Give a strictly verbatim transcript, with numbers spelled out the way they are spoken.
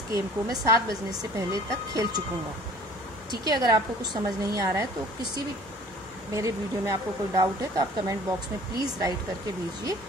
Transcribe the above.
Game को मैं सात बजने से पहले तक खेल चुकूँगा। ठीक है, अगर आपको कुछ समझ नहीं आ रहा है तो किसी भी मेरे वीडियो में आपको कोई डाउट है तो आप कमेंट बॉक्स में प्लीज़ राइट करके भेजिए।